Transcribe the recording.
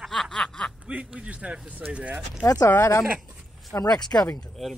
We just have to say that. That's all right. I'm Rex Covington.